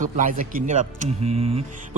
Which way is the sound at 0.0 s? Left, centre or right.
Right.